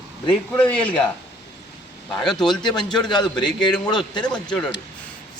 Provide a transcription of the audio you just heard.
Break కూడా వేయాలిగా. బాగా తోలితే మంచోడు కాదు, బ్రేక్ వేయడం కూడా వస్తేనే మంచోడు వాడు.